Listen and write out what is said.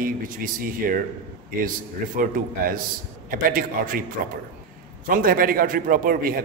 Which we see here is referred to as hepatic artery proper. From the hepatic artery proper, we have